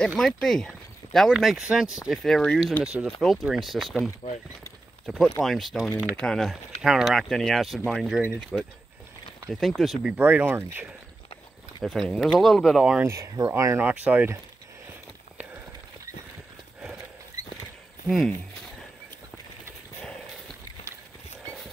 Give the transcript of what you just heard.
It might be. That would make sense if they were using this as a filtering system. Right. To put limestone in to kind of counteract any acid mine drainage, but they think this would be bright orange, if anything. There's a little bit of orange or iron oxide.